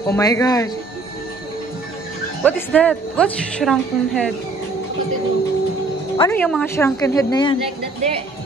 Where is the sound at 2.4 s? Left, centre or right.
Centre.